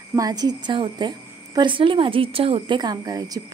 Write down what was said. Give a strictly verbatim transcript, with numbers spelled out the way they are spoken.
माझी इच्छा होते, पर्सनली माझी इच्छा होते काम करायची.